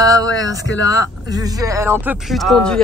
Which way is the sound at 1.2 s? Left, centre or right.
Centre.